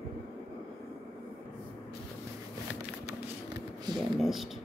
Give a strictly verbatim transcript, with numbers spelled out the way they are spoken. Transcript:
Next.